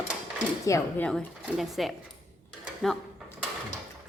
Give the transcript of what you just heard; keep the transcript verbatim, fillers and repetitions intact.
กินแจ่วพี่น้องเอ้ยมันจังแซ่บ เนาะ